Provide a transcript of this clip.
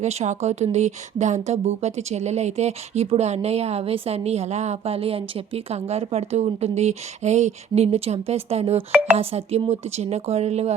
Shock అవుతుంది. దాంతో భూపతి చెల్లెలైతే ఇప్పుడు అన్నయ్య ఆవేశాన్ని ఎలా ఆపాలి అని చెప్పి కంగారు పడుతూ ఉంటుంది. ఏయ్ నిన్ను చంపేస్తాను, ఆ సత్యమూర్తి చిన్న కోడలు.